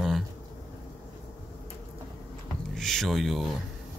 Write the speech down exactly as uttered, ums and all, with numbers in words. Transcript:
Show you.